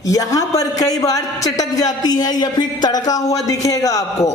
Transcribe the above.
यहाँ पर कई बार चटक जाती है या फिर तड़का हुआ दिखेगा आपको।